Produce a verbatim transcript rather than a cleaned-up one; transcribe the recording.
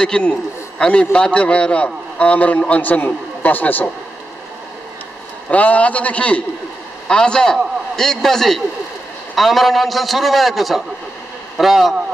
देखि हामी बाध्य भएर आमरण अनसन बस्नेछौँ। र आजदेखि आज एक बजे आमरण अनसन सुरु भएको छ र।